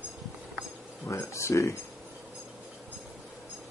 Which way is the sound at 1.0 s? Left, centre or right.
Left.